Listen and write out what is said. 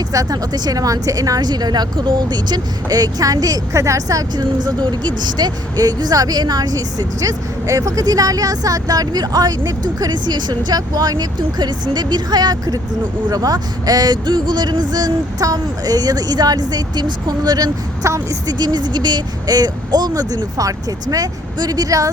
Zaten ateş elementi enerjiyle alakalı olduğu için kendi kadersel planımıza doğru gidişte güzel bir enerji hissedeceğiz. Fakat ilerleyen saatlerde bir Ay Neptün karesi yaşanacak. Bu Ay Neptün karesinde bir hayal kırıklığına uğrama, duygularımızın tam ya da idealize ettiğimiz konuların tam istediğimiz gibi olmadığını fark etme, böyle biraz